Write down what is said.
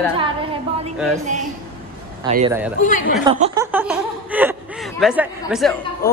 जा रहे हैं बॉलिंग खेलने। हाँ ये रहा, ये रहा। वैसे।